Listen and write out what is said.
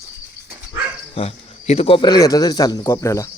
हां, इथं कोपऱ्याला घेतला तरी चालेल, कोपऱ्याला.